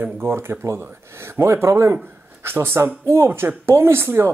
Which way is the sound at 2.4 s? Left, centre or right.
Right.